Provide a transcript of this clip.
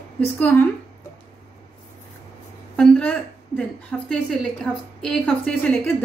इसको हम 15 दिन, एक हफ्ते से लेकर।